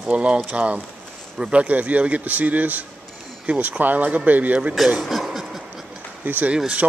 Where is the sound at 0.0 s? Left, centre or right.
Right.